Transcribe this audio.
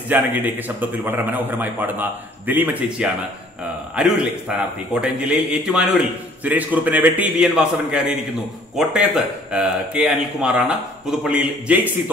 ജാനകിയുടെയൊക്കെ ശബ്ദത്തിൽ വളരെ മനോഹരമായി പാടുന്ന ദലീമ ചേച്ചിയാണ് അരൂരിലെ സ്ഥാനാർത്ഥി. കോട്ടയം ജില്ലയിൽ ഏറ്റുമാനൂരിൽ സുരേഷ് കുറുപ്പിനെ വെട്ടി VN Vasavan കയറിയിരിക്കുന്നു. കോട്ടയത്ത് K അനിൽകുമാറാണ്. പുതുപ്പള്ളിയിൽ ജെയ്ക് സി.